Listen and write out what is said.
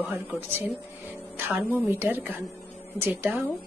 ব্যবহার করছেন থার্মোমিটার গান, যেটাও।